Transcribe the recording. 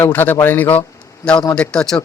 উঠাতে পারিনি গো। দেখো তোমরা দেখতে পাচ্ছ।